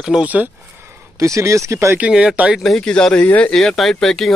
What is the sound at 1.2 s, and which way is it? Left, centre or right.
Speech, right.